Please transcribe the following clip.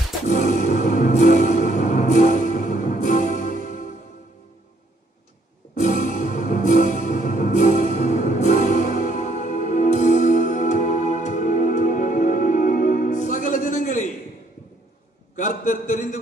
சகல ஜனங்களே, கர்த்தர் தெரிந்து